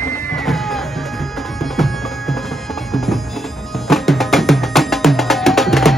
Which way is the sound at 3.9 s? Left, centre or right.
Centre.